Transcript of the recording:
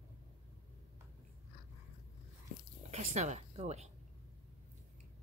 Casanova, go away.